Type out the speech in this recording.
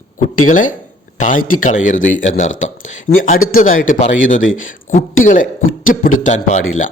കുട്ടികളെ താഴ്ത്തിക്കളയരുത് എന്നർത്ഥം. ഇനി അടുത്തതായിട്ട് പറയുന്നത് കുട്ടികളെ കുറ്റപ്പെടുത്താൻ പാടില്ല.